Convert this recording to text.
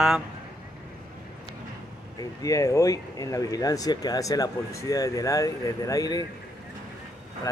El día de hoy en la vigilancia que hace la policía desde el aire.